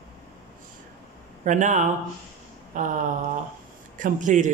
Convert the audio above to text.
Right now, completed.